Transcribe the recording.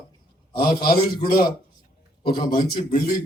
ఆ కాలేజ్ కూడా ఒక మంచి బిల్డింగ్.